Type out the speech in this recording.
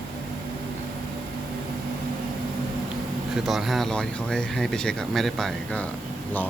คือตอน500ที่เขาให้ไปเช็คอะไม่ได้ไปก็รอ